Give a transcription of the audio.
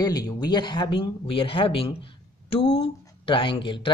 Really, we are having two triangle.